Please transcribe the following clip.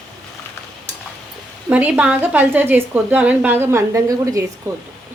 మరీ బాగా పల్చగా చేసుకోవద్దు, అలానే బాగా మందంగా కూడా చేసుకోవద్దు.